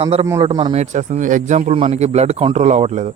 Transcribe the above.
సందర్భంలో మనం ఏం చేస్తాం, ఎగ్జాంపుల్ మనకి బ్లడ్ కంట్రోల్ అవ్వట్లేదు.